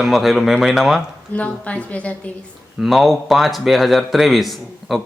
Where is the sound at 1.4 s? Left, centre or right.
Centre.